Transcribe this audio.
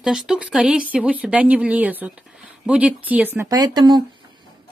Штук, скорее всего, сюда не влезут. Будет тесно, поэтому...